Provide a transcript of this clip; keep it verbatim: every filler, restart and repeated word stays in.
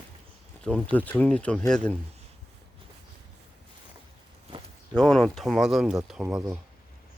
좀 더 정리 좀 해야 됩니다. 요거는 토마토입니다. 토마토.